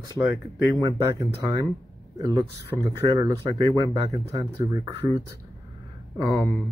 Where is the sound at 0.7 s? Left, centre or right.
Centre.